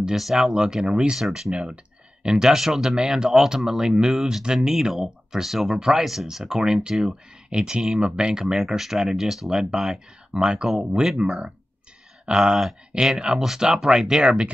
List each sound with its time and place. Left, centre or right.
0.0 s speech: centre